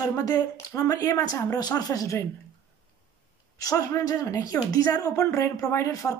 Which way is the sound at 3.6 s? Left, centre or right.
Left.